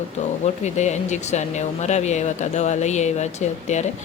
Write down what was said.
તો ગોઠવી દઈએ. ઇન્જેક્શન ને એવું મરાવી આવ્યા હતા, દવા લઈ આવ્યા છે અત્યારે.